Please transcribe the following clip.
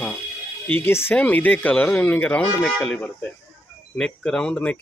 ಹೀಗೆ ಸೇಮ್ ಇದೇ ಕಲರ್ ನಿಮಗೆ ರೌಂಡ್ ನೆಕ್ಕಲ್ಲಿ ಬರುತ್ತೆ. Neck round neck.